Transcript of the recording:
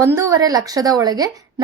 1.5 ಲಕ್ಷದ ಒಳಗೆ.